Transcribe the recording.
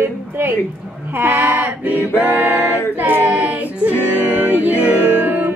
Three. Happy birthday to you.